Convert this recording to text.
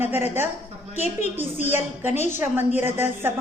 ನಗರದ ಕೆಪಿಟಿಸಿಎಲ್ ಗಣೇಶ ಮಂದಿರದ.